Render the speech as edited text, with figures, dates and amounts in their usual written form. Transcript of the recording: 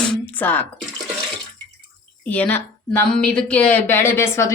ಸಾಕು. ಏನ ನಮ್ಮ ಇದಕ್ಕೆ ಬೇಳೆ ಬೇಯಿಸುವಾಗಲೇ.